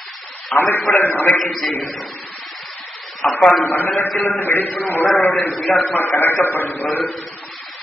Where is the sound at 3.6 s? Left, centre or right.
Left.